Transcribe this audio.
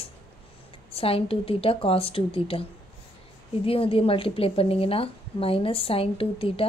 Sin 2 theta cos 2 theta. இதையும் இதையும் multiply பண்ணிங்கன்னா minus sin 2 theta.